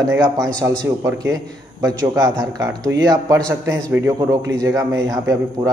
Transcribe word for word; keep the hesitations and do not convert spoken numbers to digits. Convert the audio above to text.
बनेगा पाँच साल से ऊपर के बच्चों का आधार कार्ड। तो ये आप पढ़ सकते हैं, इस वीडियो को रोक लीजिएगा, मैं यहाँ पे अभी पूरा।